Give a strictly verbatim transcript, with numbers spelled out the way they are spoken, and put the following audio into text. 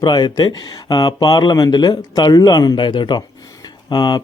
അഭിപ്രായത്തെ പാർലമെൻറ്റിൽ തള്ളുകയാണ് ഉണ്ടായത് കേട്ടോ. ആ,